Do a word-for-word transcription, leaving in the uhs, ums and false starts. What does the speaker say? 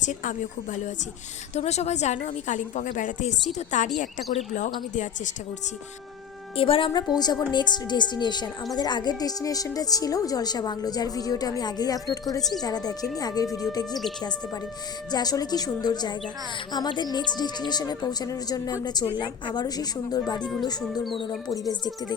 আমিও খুব ভালো আছি। তোমরা সবাই জানো আমি কালিম্পংয়ে বেড়াতে এসেছি, তো তারই একটা করে ব্লগ আমি দেওয়ার চেষ্টা করছি। এবার আমরা পৌঁছাবো নেক্সট ডেস্টিনেশন। আমাদের আগের ডেস্টিনেশনটা ছিল জলসা বাংলো, যার ভিডিওটা আমি আগেই আপলোড করেছি। যারা দেখেননি আগের ভিডিওটা গিয়ে দেখে আসতে পারেন যে আসলে কি সুন্দর জায়গা। আমাদের নেক্সট ডেস্টিনেশনে পৌঁছানোর জন্য আমরা চললাম আবারও সেই সুন্দর বাড়িগুলো, সুন্দর মনোরম পরিবেশ দেখতে।